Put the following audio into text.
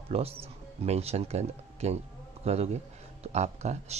Loss mention करोगे तो आपका।